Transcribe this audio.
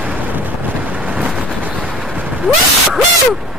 Woohoo!